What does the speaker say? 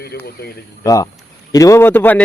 ആ 20 പോത്ത് ഇപ്പം.